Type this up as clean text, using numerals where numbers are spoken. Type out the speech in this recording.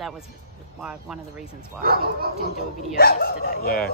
That was one of the reasons why we didn't do a video yesterday. Yeah.